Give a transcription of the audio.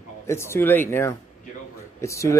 It's too late now. Get over it. It's too late.